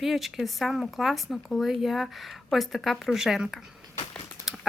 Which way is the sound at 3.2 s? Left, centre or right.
Centre.